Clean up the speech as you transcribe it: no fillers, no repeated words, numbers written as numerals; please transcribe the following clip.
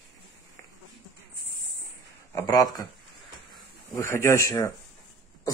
Обратка, выходящая.